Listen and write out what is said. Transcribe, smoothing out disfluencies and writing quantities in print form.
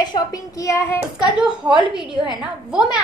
shopping किया है, उसका जो हॉल वीडियो है ना वो मैं